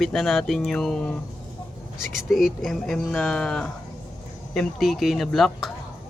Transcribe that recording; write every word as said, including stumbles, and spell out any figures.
Na natin yung sixty-eight millimeter na M T K na block.